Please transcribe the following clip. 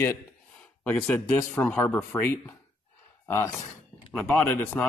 Like I said, this from Harbor Freight. When I bought it, it's not.